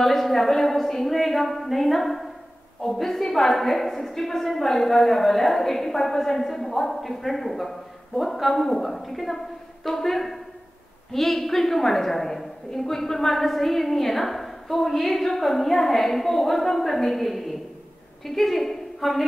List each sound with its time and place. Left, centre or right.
0.0 s a woman's voice: centre